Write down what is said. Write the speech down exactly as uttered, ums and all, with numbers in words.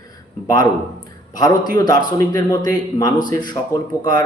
বারো, ভারতীয় দার্শনিকদের মতে মানুষের সকল প্রকার।